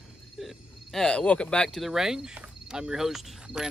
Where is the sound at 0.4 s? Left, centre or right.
Centre.